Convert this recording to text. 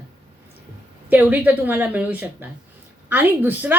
तेवढी तर तुम्हाला मिळू शकतात. आणि दुसरा